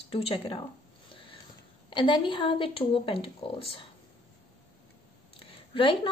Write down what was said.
Do check it out. And then we have the Two of Pentacles. Right now,